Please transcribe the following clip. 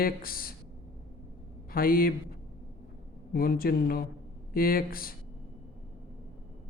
X 5 গুণ চিহ্ন x.